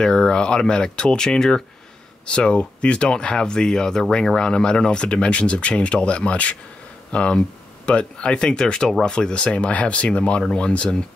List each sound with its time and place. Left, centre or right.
0.0 s speech: centre